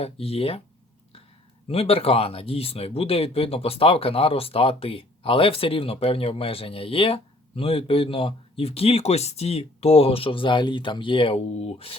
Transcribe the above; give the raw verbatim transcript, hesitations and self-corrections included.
Є. Ну і Беркана, дійсно, і буде, відповідно, поставка наростати. Але все рівно певні обмеження є. Ну, і, відповідно, і в кількості того, що взагалі там є у.